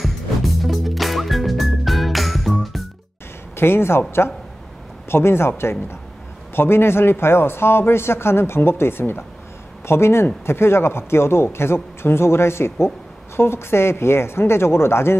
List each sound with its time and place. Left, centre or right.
0.0 s music: centre
3.5 s a man's voice: left
5.0 s speech: left